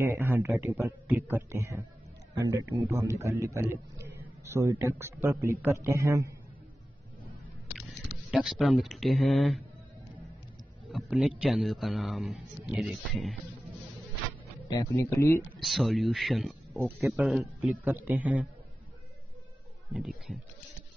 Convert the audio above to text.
Hand writing पर click करते हैं। हैंड राइटिंग तो हमने कर ली पहले। सो टेक्स्ट पर क्लिक करते हैं। टेक्स्ट पर हम लिखते हैं अपने चैनल का नाम, ये देखें technically solution. Okay पर क्लिक करते हैं, ये देखें।